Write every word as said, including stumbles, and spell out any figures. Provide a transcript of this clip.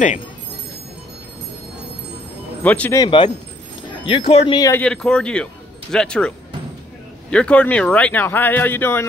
Name? What's your name, bud? You record me, I get to record you. Is that true? You're recording me right now. Hi, how you doing?